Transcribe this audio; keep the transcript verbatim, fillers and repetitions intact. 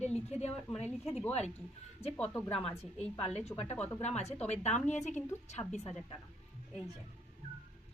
লিখে দেওয়া মানে লিখে দিব আর কি যে কত গ্রাম আছে এই পার্লের চোকারটা, কত গ্রাম আছে। তবে দাম নিয়েছে কিন্তু ছাব্বিশ হাজার টাকা। এই যে।